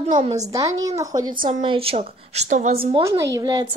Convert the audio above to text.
Одном из зданий находится маячок, что, возможно, является.